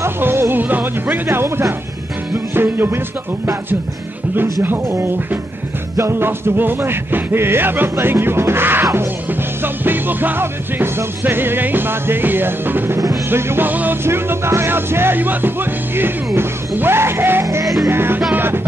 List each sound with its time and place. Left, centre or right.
0.0 s speech: right
2.3 s music: right
5.9 s music: right